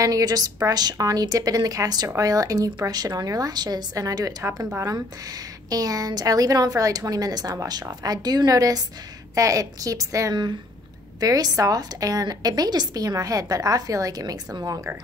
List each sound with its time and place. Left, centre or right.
0.0 s a woman's voice: right
5.7 s a woman's voice: right